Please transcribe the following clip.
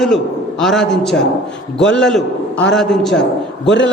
ఆరాధించారు, గొల్లలు ఆరాధించారు, గొర్రెల.